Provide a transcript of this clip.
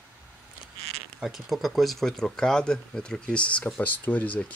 Aqui pouca coisa foi trocada, eu troquei esses capacitores aqui.